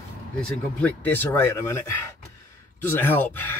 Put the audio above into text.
It's in complete disarray at the minute. Doesn't help.